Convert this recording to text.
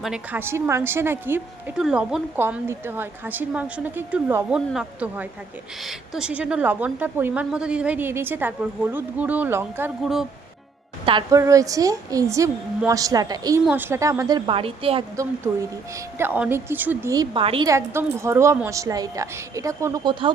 মানে খাসির মাংসে নাকি একটু লবণ কম দিতে হয়, খাসির মাংস নাকি একটু লবণাক্ত হয় থাকে, তো সেই জন্য লবণটা পরিমাণ মতো দিদিভাই দিয়ে দিয়েছে। তারপর হলুদ গুঁড়ো, লঙ্কার গুঁড়ো, তারপর রয়েছে এই যে মশলাটা, এই মশলাটা আমাদের বাড়িতে একদম তৈরি। এটা অনেক কিছু দিয়েই বাড়ির একদম ঘরোয়া মশলা, এটা কোনো কোথাও।